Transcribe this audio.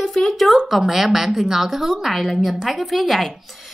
phía trước, còn mẹ bạn thì ngồi cái hướng này là nhìn thấy cái phía giày.